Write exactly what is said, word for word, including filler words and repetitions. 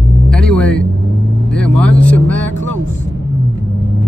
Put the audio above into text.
Anyway, damn, why is this shit mad close?